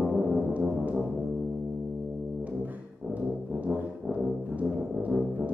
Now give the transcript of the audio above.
(no speech)